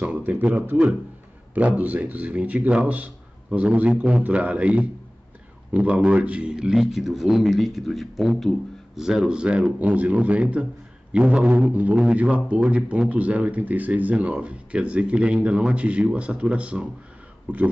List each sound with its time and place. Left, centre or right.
0.0 s a man's voice: right